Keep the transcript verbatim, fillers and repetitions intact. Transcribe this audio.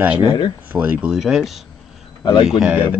Schneider. For the Blue Jays. I like when you get a